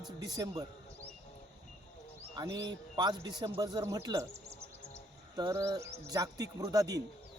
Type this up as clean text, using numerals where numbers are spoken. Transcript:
डिसेंबर आणि 5 डिसेंबर जर म्हटलं तर जागतिक मृदा दिन.